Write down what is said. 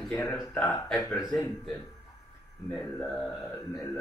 Che in realtà è presente nel